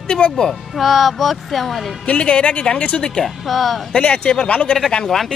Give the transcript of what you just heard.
বকবো? হ্যাঁ, বকছে আমারে। কিল্লিগা, এরা কি গান গাইছো দেখা? হ্যাঁ। তাহলে আচ্ছা, এবার ভালো করে একটা গান গাও আন্টি।